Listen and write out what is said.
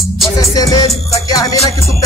Você ser mesmo, isso aqui é as mina que tu